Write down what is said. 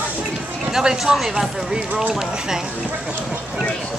Nobody told me about the re-rolling thing.